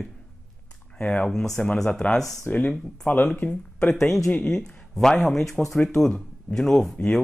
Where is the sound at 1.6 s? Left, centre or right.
Centre.